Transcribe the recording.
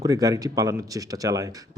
করে গাড়িটি পালানোর চেষ্টা চালায়।